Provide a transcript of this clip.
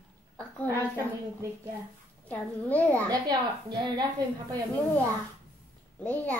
Jag ska inte dricka. Ja, mera. Det är därför min pappa gör min. Mera. Mera.